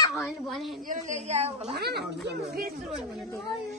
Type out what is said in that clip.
होइन भने।